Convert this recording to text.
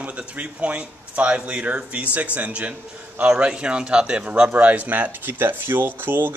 With a 3.5 liter V6 engine. Right here on top they have a rubberized mat to keep that fuel cool.